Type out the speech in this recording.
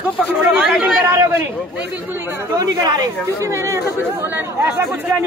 को पकड़ो, करा रहे हो नहीं? नहीं, बिल्कुल नहीं। क्यों नहीं करा रहे? क्योंकि मैंने ऐसा कुछ बोला नहीं। ऐसा कुछ क्या नहीं।